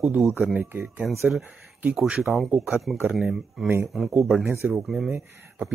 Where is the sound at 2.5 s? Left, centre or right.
Centre.